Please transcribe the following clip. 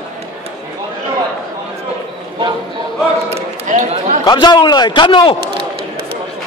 Kom så, Ulrik! Kom nu!